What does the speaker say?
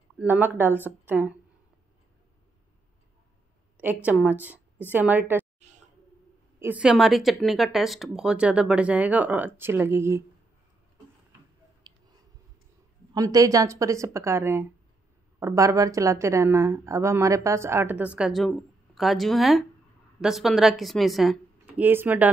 नमक डाल सकते हैं 1 चम्मच। इससे हमारी चटनी का टेस्ट बहुत ज़्यादा बढ़ जाएगा और अच्छी लगेगी। हम तेज़ आंच पर इसे पका रहे हैं और बार बार चलाते रहना है। अब हमारे पास 8-10 काजू हैं, 10-15 किशमिश हैं, ये इसमें डाल।